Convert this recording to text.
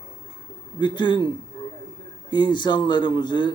Bütün insanlarımızı.